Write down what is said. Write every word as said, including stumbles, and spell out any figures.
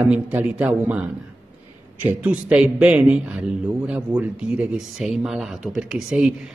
Mentalità umana. Cioè, tu stai bene? Allora vuol dire che sei malato, perché sei